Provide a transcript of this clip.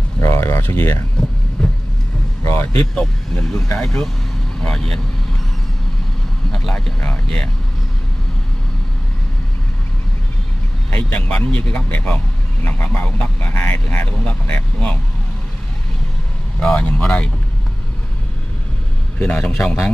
Rồi vào số dìa. Rồi tiếp tục nhìn gương trái trước. Rồi về hết lái chưa? Rồi về. Thấy chân bánh với cái góc đẹp không? Nằm khoảng 3-4 tấc là 2, từ 2 tới 4 tấc là đẹp đúng không? Rồi nhìn qua đây. Khi nào song song thắng.